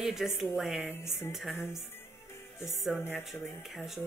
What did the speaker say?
You just land sometimes, just so naturally and casually.